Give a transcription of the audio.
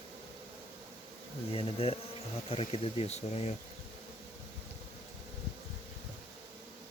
Yine de rahat hareket ediyor, sorun yok.